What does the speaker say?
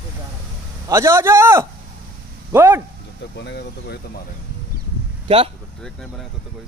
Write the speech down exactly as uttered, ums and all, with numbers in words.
आ जाओ आ जाओ। गुड। जब तक बनेगा तब तक वही तो मारेगा। क्या? जब तक ट्रैक नहीं बनेगा तब तक वही।